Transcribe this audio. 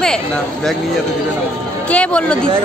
না, ব্যাগ নিয়ে যেতে দিবে না। কে বললো?